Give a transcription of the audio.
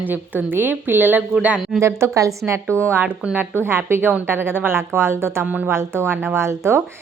చెప్తుంది. పిల్లలకు కూడా అందరితో కలిసినట్టు ఆడుకున్నట్టు హ్యాపీగా ఉంటారు కదా, వాళ్ళ అక్క వాళ్ళతో, తమ్ముని వాళ్ళతో, అన్న వాళ్ళతో.